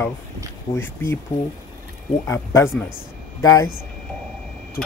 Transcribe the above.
With people who are business. Guys, to